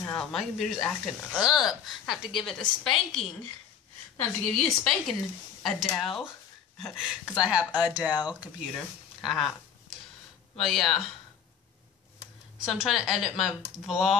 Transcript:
Now, my computer's acting up. I have to give it a spanking. I have to give you a spanking, Adele. Because I have a Dell computer. Haha. But yeah. So I'm trying to edit my vlog.